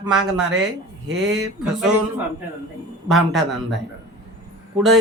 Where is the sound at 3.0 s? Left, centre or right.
Centre.